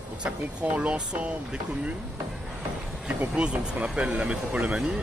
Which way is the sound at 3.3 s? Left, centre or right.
Right.